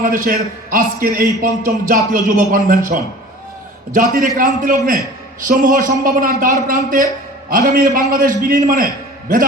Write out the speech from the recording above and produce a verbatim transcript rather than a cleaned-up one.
বাংলাদেশের আজকের এই পঞ্চম জাতীয় যুব কনভেনশন। জাতির ক্রান্তি লগ্নে সমূহ সম্ভাবনার দ্বার প্রান্তে আগামী বাংলাদেশ বিনির্মাণে। ভেদা।